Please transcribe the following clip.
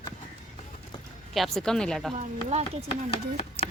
Capsicum ഒന്നുമില്ല കേട്ടോ. വെള്ളമാക്കി വെച്ചിട്ടുണ്ടത്.